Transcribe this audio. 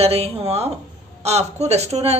रही हूँ आपको रेस्टोरेंट।